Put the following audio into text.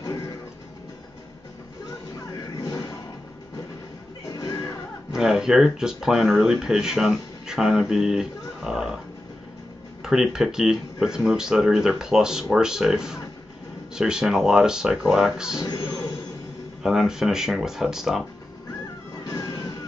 Yeah, here, just playing really patient, trying to be pretty picky with moves that are either plus or safe. So you're seeing a lot of Psycho Axe, and then finishing with Head Stomp.